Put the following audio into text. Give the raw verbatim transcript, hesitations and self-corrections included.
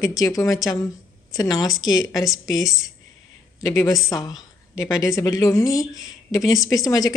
Kerja pun macam senang lah sikit, ada space lebih besar daripada sebelum ni. Dia punya space tu macam.